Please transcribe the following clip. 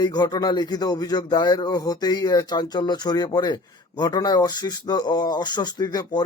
এই ঘটনা লিখিত অভিযোগ দায়ের হতেই চাঞ্চল্য ছড়িয়ে পড়ে। ঘটনায় অস্বস্তিতে পড়ে।